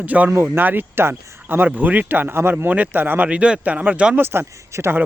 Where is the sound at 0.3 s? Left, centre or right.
Right.